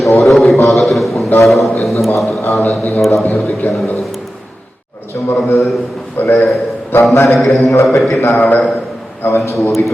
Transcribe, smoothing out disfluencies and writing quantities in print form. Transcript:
ഓരോ വിഭാഗത്തിനും ഉണ്ടാകണം എന്ന് മാത്രമാണ് നിങ്ങളോട് അഭ്യർത്ഥിക്കാനുള്ളത്. പടച്ചോൻ പറഞ്ഞത് പോലെ തന്ന അനുഗ്രഹങ്ങളെപ്പറ്റി നാളെ അവൻ ചോദിക്കും.